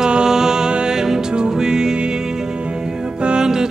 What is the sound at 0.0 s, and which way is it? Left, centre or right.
Music, right.